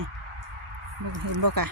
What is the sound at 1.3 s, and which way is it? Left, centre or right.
Speech, right.